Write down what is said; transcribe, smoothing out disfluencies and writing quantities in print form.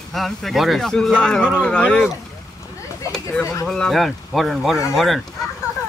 ভরেন। এরকম ভরলাম। ভরেন ভরেন ভরেন।